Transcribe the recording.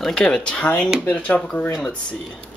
I think I have a tiny bit of tropical rain. Let's see.